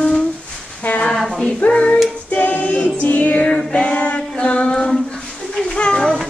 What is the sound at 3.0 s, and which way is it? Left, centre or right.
Music, left.